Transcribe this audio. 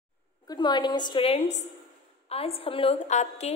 Good morning students, आज हम लोग आपके